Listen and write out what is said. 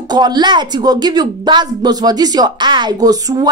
Collect, e go give you gbas gbos for this your eye, e go swell.